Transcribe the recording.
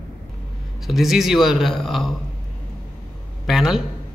So this is your panel.